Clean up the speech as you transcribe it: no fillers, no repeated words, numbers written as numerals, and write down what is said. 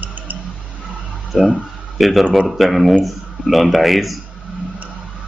تمام. تقدر برضه تعمل move لو انت عايز.